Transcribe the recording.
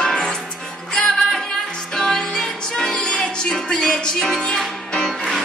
Пусть говорят, что лечо лечит плечи мне.